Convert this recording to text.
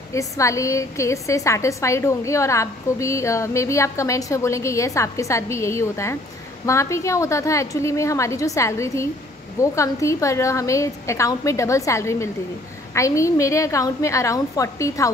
इस वाले केस से सेटिस्फाइड होंगे और आपको भी मे बी आप कमेंट्स में बोलेंगे यस आपके साथ भी यही होता है। वहाँ पे क्या होता था एक्चुअली में हमारी जो सैलरी थी वो कम थी, पर हमें अकाउंट में डबल सैलरी मिलती थी। I mean मेरे अकाउंट में अराउंड 40,000।